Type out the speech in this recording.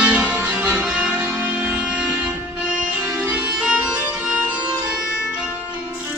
(no speech)